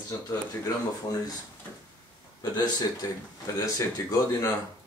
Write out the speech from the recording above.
To je gramofon iz 50. godina.